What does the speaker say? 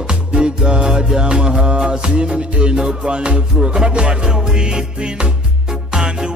The goddamn horse him end up on the floor. Come again. What a weeping and